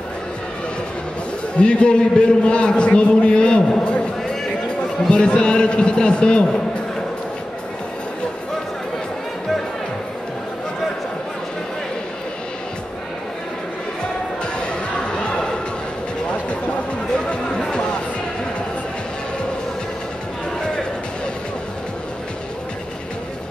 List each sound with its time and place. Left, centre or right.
1.6 s a man's voice: left
5.1 s a man's voice: left
14.4 s basketball bounce: left
17.3 s a sound: left